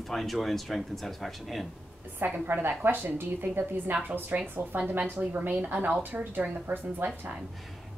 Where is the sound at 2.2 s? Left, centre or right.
Right.